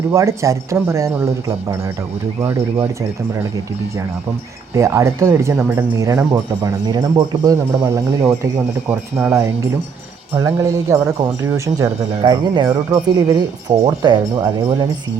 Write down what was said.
ഒരുപാട് ചരിത്രം പറയാനുള്ളൊരു ക്ലബ്ബാണ് കേട്ടോ. ഒരുപാട് ഒരുപാട് ചരിത്രം പറയാനുള്ള KTBG ആണ്. അപ്പം അടുത്തത് അടിച്ച നമ്മുടെ Niranam boat ക്ലബ്ബാണ്. Niranam boat club നമ്മുടെ വള്ളംകളി ലോകത്തേക്ക് വന്നിട്ട് കുറച്ച് നാളായെങ്കിലും വള്ളംകളിയിലേക്ക് അവരുടെ കോൺട്രിബ്യൂഷൻ ചേർത്തല്ല. കഴിഞ്ഞ നെഹ്റു ട്രോഫിയിൽ ഇവർ ഫോർത്ത് ആയിരുന്നു. അതേപോലെ തന്നെ.